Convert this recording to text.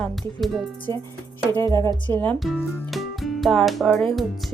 শান্তি ফিল হচ্ছে সেটাই দেখাচ্ছিলাম। তারপরে হচ্ছে।